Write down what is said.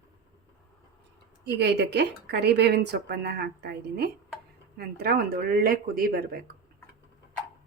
ಈಗ ಇದಕ್ಕೆ ಕರಿಬೇವಿನ ಸೊಪ್ಪನ್ನು ಹಾಕ್ತಾಯಿದ್ದೀನಿ. ನಂತರ ಒಂದೊಳ್ಳೆ ಕುದಿ ಬರಬೇಕು.